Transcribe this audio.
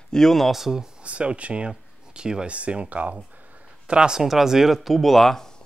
E o nosso Celtinha, que vai ser um carro tração traseira tubular.